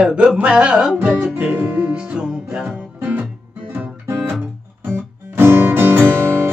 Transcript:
But my reputation down.